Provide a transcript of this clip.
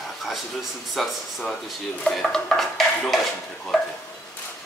가시를 쓱싹 쓱싹 하듯이 이렇게 밀어가시면 될 것 같아요.